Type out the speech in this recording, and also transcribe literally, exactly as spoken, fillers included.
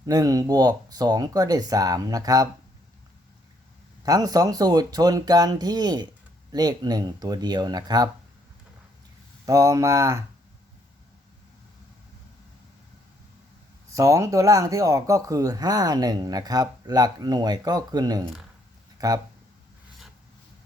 หนึ่งบวกสองก็ได้สามนะครับ ทั้งสองสูตรชนกันที่เลขหนึ่งตัวเดียวนะครับ ต่อมา สองตัวล่างที่ออกก็คือห้า หนึ่งนะครับ หลักหน่วยก็คือหนึ่ง ครับ